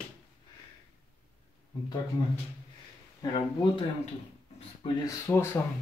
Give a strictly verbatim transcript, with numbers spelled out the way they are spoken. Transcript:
Вот так мы работаем тут с пылесосом.